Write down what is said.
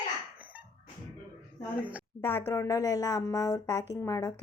ಬ್ಯಾಕ್ಗ್ರೌಂಡಲ್ಲೆಲ್ಲ ಅಮ್ಮ ಅವ್ರು ಪ್ಯಾಕಿಂಗ್ ಮಾಡೋಕ್ಕೆ.